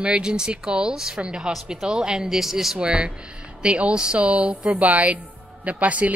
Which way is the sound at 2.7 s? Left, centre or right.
Right.